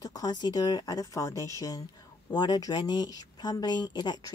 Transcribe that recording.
To consider are the foundation, water drainage, plumbing, electric.